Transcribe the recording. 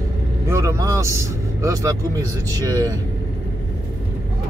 Mi-a rămas ăsta, cum îi zice,